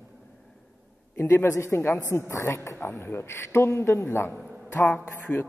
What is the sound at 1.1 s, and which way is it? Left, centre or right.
A man's voice, left.